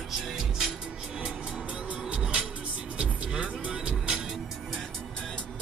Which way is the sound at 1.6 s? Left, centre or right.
Right.